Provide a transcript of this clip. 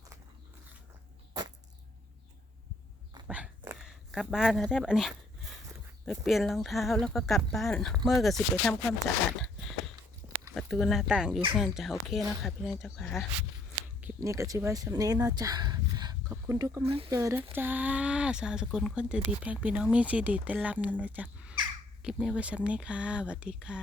ไป กลับบ้านนะได้ปะเนี่ย ไปเปลี่ยนรองเท้าแล้วก็กลับบ้าน เมื่อก็สิไปทำความสะอาด ประตูหน้าต่างอยู่เฮือนจ้ะโอเคเนาะค่ะพี่น้องเจ้าค่ะ คลิปนี้ก็สิไว้สำนี้เนาะจ้ะ ขอบคุณทุกกำลังใจนะจ้า สาวสกุลคนใจะดีแพงพี่น้องมีจีดีเต้นลำนั่นนะจ้ะ คลิปนี้ไว้สำนี้ค่ะสวัสดีค่ะ